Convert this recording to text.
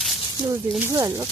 ดูสิเพื่อนๆแล้ว